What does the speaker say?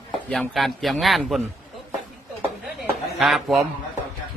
เตรียมการเตรียมงานพุ่น ครับผม